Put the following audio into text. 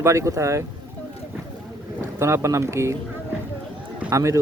বাড়ি কোথায়? তোমার আব্বার নাম কি? আমিরুল।